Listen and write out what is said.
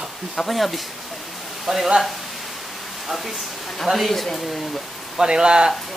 Apanya habis? Vanilla. Habis. Habis vanilanya, Mbak. Vanilla.